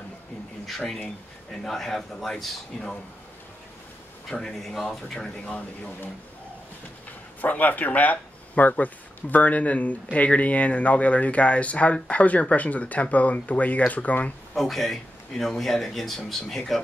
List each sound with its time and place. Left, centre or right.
0.7 s speech: centre
4.3 s speech: centre
5.0 s speech: centre
7.1 s speech: left
14.5 s speech: centre